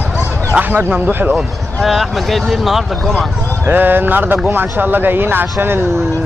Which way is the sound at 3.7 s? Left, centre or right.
Right.